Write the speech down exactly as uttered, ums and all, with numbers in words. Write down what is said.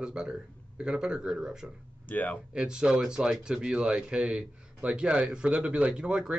Is better. They got a better Great Eruption. Yeah. And so it's like to be like, hey, like, yeah, for them to be like, you know what, Great.